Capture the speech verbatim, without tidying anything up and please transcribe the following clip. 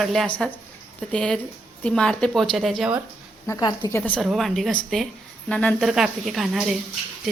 पडले असाच, तर ते ती मारते पोचा त्याच्यावर ना. कार्तिकी आता सर्व भांडी घासते ना, नंतर कार्तिकी खाणार आहे.